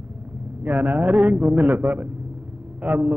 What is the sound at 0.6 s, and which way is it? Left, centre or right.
A man's voice, right.